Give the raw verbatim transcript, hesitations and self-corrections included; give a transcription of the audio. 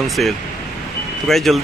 Cell. तो guys जल्दी।